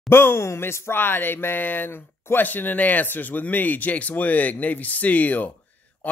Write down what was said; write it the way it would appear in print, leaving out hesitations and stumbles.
Boom, it's Friday, man. Question and answers with me, Jake Zweig, Navy SEAL.